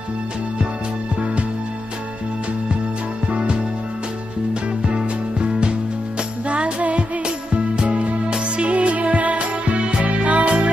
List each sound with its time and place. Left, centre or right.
3.3 s music: right
4.8 s music: right